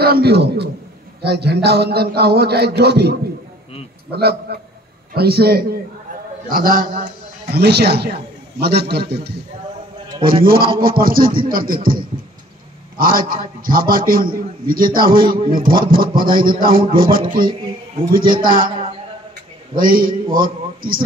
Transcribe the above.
भी हो, चाहे झंडा वंदन का हो, चाहे जो भी, मतलब पैसे दादा हमेशा मदद करते थे और युवाओं को प्रोत्साहित करते थे। आज झापा टीम विजेता हुई, मैं बहुत बहुत बधाई देता हूँ। जोबट की वो विजेता रही और तीसरा।